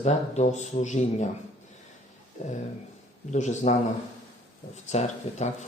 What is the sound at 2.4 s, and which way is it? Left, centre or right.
Speech, left.